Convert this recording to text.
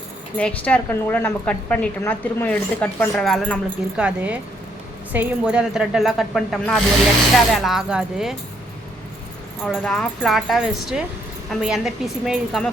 இந்த எக்ஸ்ட்ரா இருக்க நூலை நம்ம கட் பண்ணிட்டோம்னா திரும்ப எடுத்து கட் பண்ணுற வேலை நம்மளுக்கு இருக்காது. செய்யும்போது அந்த த்ரெட்டெல்லாம் கட் பண்ணிட்டோம்னா அது ஒரு எக்ஸ்ட்ரா வேலை ஆகாது. அவ்வளோதான். ஃப்ளாட்டாக வச்சுட்டு நம்ம எந்த பீஸுமே இழுக்காமல்.